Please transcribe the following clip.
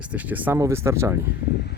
Jesteście samowystarczalni.